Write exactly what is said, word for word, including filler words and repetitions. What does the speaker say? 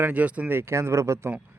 చేస్తుంది కేంద్ర ప్రభుత్వం.